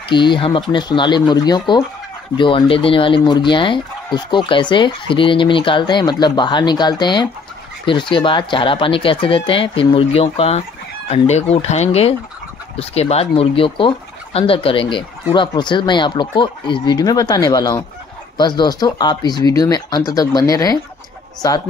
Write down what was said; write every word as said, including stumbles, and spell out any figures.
कि हम अपने सोनाली मुर्गियों को, जो अंडे देने वाली मुर्गियां हैं, उसको कैसे फ्री रेंज में निकालते हैं, मतलब बाहर निकालते हैं। फिर उसके बाद चारा पानी कैसे देते हैं, फिर मुर्गियों का अंडे को उठाएंगे, उसके बाद मुर्गियों को अंदर करेंगे। पूरा प्रोसेस मैं आप लोग को इस वीडियो में बताने वाला हूँ। बस दोस्तों, आप इस वीडियो में अंत तक बने रहें। साथ।